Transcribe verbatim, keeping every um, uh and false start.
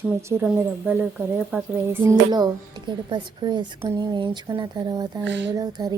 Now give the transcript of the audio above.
పచ్చిమిర్చి, రెండు రెబ్బలు కరివేపాకు వేసి, ఇందులో చిటికెడు పసుపు వేసుకుని వేయించుకున్న తర్వాత ఇందులో తరిగి.